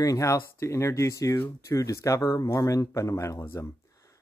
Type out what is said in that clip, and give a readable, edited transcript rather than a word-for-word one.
Greenhouse to introduce you to Discover Mormon Fundamentalism.